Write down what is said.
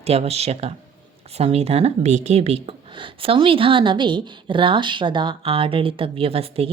ಅತ್ಯವಶ್ಯಕ. ಸಂವಿಧಾನ ಬೇಕೇ ಬೇಕು. ಸಂವಿಧಾನವೇ ರಾಷ್ಟ್ರದ ಆಡಳಿತ ವ್ಯವಸ್ಥೆಗೆ.